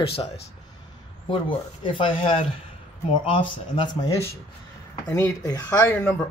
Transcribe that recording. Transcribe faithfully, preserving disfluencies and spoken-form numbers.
Size would work if I had more offset, and that's my issue. I need a higher number.